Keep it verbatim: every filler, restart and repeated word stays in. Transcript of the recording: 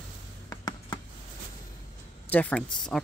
Difference.